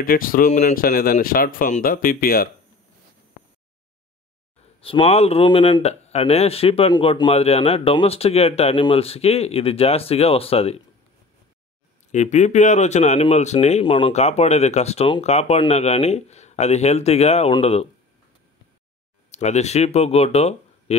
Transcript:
It's ruminants అనే దాని short form the PPR. Small ruminant అనే sheep and goat మాదిరి అనే డొమెస్టికేట్ అనిమల్స్కి ఇది జాస్తిగా వస్తుంది. ఈ పీపీఆర్ వచ్చిన అనిమల్స్ని మనం కాపాడేది కష్టం. కాపాడినా కానీ అది హెల్తీగా ఉండదు. అది షీప్ గోటో.